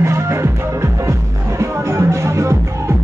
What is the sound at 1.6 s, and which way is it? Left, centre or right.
Music, right.